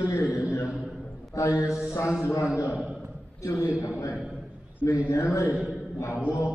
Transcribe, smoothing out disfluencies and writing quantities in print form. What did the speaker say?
业人员大约30万个就业岗位，每年为老挝。